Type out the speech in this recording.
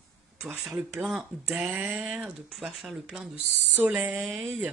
Pouvoir faire le plein d'air, de pouvoir faire le plein de soleil.